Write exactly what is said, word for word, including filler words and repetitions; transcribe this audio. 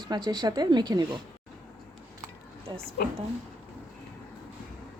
মাছের সাথে মেখে নেব। তেজপাতা।